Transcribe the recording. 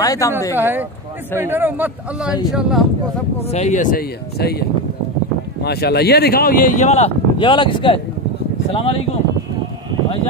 हम देंगे। है, इस पे डरो मत, अल्लाह इंशाअल्लाह हमको सबको। सही है, सही है, सही है, माशाल्लाह। ये दिखाओ, ये वाला किसका है? सलाम अलैकुम।